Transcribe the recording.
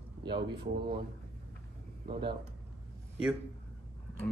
Y'all will be 4-1, no doubt. You?